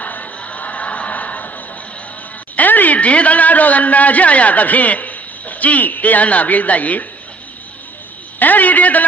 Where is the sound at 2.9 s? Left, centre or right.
Left.